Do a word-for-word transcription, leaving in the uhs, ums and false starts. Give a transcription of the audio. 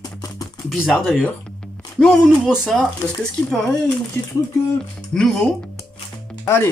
Bizarre d'ailleurs. Mais on ouvre ça, parce que ce qui paraît, un petit truc euh, nouveau. Allez.